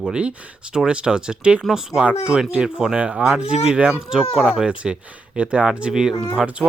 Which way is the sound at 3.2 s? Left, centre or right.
Right.